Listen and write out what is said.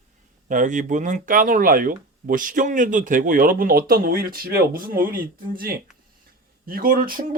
여기 보는 까놀라유, 뭐 식용유도 되고 여러분 어떤 오일 집에 무슨 오일이 있든지 이거를